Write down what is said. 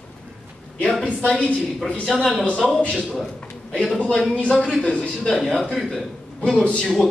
И от представителей профессионального сообщества, а это было не закрытое заседание, а открытое, было всего